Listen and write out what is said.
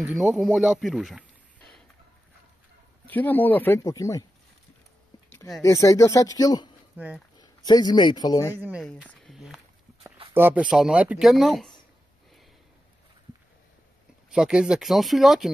De novo, vamos olhar o peru já. Tira a mão da frente um pouquinho, mãe. É. Esse aí deu 7 quilos. É. 6,5, tu falou, né? 6,5 esse aqui deu. Ó, pessoal, não é pequeno, não. Só que esses aqui são os filhotes, né?